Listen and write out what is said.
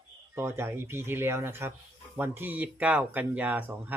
ต่อจาก EP ที่แล้วนะครับ วันที่ 29 กันยา